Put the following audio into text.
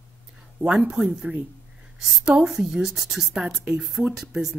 1.3 Stove used to start a food business.